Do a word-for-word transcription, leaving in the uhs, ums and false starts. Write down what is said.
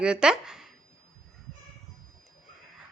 ಇರುತ್ತೆ.